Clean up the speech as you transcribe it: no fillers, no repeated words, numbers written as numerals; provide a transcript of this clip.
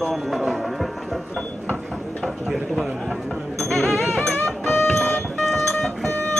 అనుకుంటాం కానీ.